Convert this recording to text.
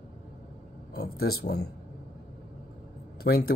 of this one.